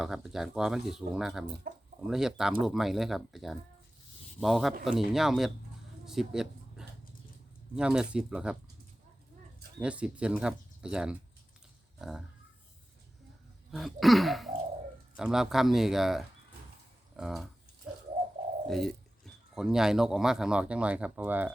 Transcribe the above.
ครับอาจารย์ก็มันสิสูงนะครับนี่ผมเลยเฮ็ดตามรูปใหม่เลยครับ อาจารย์ เบาครับตัวนี้ยาวเมตร 11ยาวเมตร 10เหรอครับ เมตร 10เซนครับ อาจารย์ สำหรับคำนี้ก็ เดี๋ยว ขนใหญ่นกออกมาข้างนอกจังหน่อยครับเพราะว่า